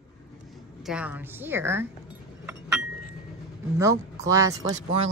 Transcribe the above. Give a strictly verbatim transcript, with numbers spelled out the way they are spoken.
Down here, milk glass Westmoreland.